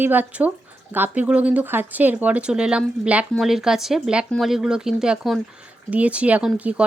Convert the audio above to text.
পাচ্ছ গাপ্পিগুলো কিন্তু খাচ্ছে। এরপরে চলে এলাম ব্ল্যাক মলির কাছে। ব্ল্যাক মলিগুলো কিন্তু এখন দিয়েছি, এখন কি করে।